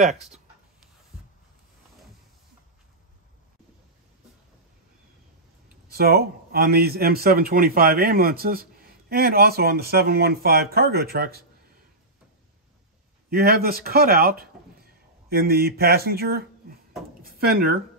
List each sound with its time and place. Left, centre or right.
5.9 s a man's voice: right
13.3 s speech: right